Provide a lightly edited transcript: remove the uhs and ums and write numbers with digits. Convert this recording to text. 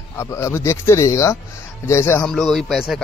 आप अभी देखते रहिएगा, जैसे हम लोग अभी पैसा।